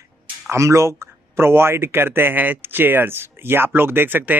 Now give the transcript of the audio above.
हम लोग प्रोवाइड करते हैं चेयर्स, ये आप लोग देख सकते हैं।